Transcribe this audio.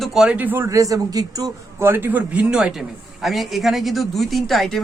কোয়ালিটিফুল dress এবং কি একটু কোয়ালিটিফুল ভিন্ন আইটেমের। আমি এখানে কিন্তু দুই তিনটা আইটেম।